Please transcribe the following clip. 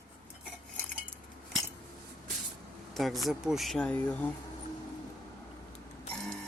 Так, запущаю його.